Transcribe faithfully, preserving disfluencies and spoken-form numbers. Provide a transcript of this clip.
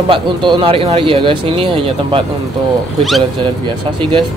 Tempat untuk narik-narik ya guys. Ini hanya tempat untuk gue jalan-jalan biasa sih guys.